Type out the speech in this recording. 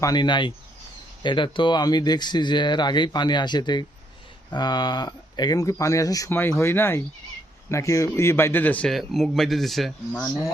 পানি নাই। এটা তো আমি দেখছি যে এর আগেই পানি আসে, এখন কি পানি আসার সময় হয় নাই নাকি বাইদে দিছে, মুখ বাইদে দিছে? মানে।